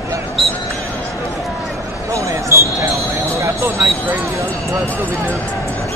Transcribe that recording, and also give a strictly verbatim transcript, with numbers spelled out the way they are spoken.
Going in his hometown, man. Got a little ninth grade, you know, relatively new.